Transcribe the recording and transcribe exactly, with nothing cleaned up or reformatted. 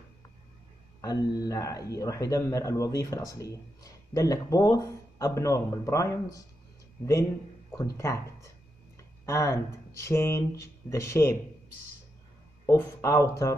راح يدمر الوظيفة الأصلية. قال لك both abnormal prions then contact and change the shapes of outer.